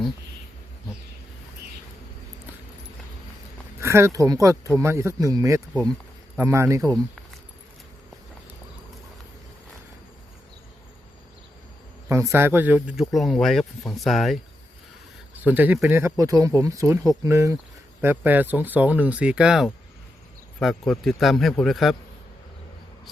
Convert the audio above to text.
ถ้าถมก็ถมมาอีกสัก1 เมตรครับผม ประมาณนี้ครับผม ฝั่งซ้ายก็จะยกร่องไว้ครับฝั่งซ้าย สนใจที่เป็นนี้นะครับเบอร์โทรของผม 0618822149 ฝากกดติดตามให้ผมนะครับ